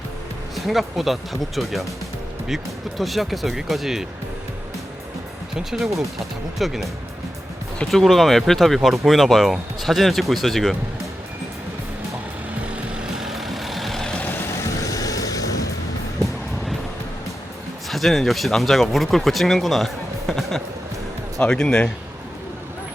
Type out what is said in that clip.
생각보다 다국적이야. 미국부터 시작해서 여기까지 전체적으로 다 다국적이네. 저쪽으로 가면 에펠탑이 바로 보이나 봐요. 사진을 찍고 있어 지금. 사진은 역시 남자가 무릎 꿇고 찍는구나. 아, 여기 있네.